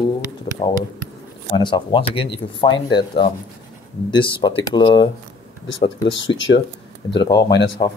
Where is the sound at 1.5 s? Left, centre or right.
Centre.